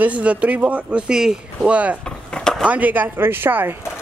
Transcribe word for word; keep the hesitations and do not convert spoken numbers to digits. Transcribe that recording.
This is a three block. Let's see what Andre got first try.